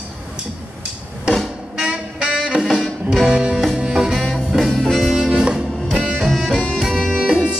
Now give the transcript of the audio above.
This